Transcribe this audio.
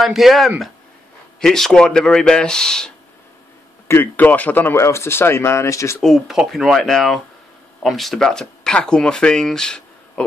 9 PM. Hit Squad, the very best. Good gosh, I don't know what else to say, man. It's just all popping right now. I'm just about to pack all my things.